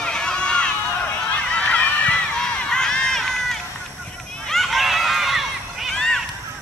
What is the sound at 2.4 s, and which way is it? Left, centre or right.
Run, centre.